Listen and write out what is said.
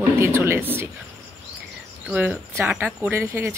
দিয়ে চলে এসেছি। তো চাটা করে রেখে গেছি।